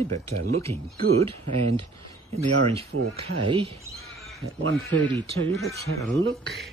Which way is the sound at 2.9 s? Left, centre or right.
Right.